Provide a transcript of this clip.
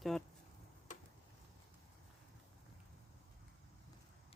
จอด